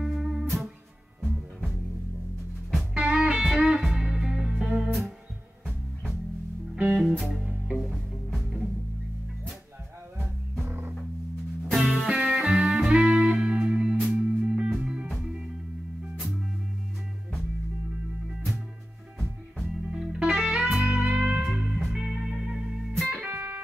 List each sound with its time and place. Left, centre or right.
0.0 s music: centre
2.9 s music: centre
6.8 s music: centre
7.2 s music: centre
10.7 s music: right
11.7 s music: centre
19.6 s music: centre
21.7 s music: centre
23.2 s music: right